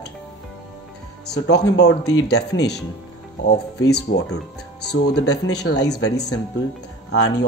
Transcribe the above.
So talking about the definition of wastewater, so the definition lies very simple, and you